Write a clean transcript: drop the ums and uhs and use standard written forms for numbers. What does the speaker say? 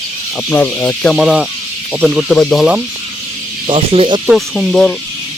আপনার camera open করতে বাধ্য হলাম। তো আসলে এত সুন্দর।